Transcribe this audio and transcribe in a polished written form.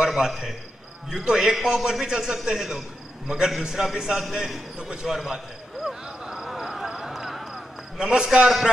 और बात है। यूं तो एक पाव पर भी चल सकते हैं लोग, मगर दूसरा भी साथ दे तो कुछ और बात है। नमस्कार।